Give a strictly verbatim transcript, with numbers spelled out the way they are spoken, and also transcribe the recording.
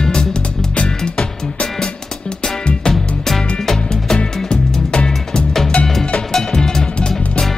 (no speech)